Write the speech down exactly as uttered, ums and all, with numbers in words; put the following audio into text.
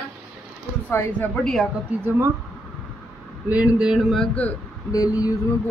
Full size है, बढ़िया कति जमा, लेन देन में डेली यूज में।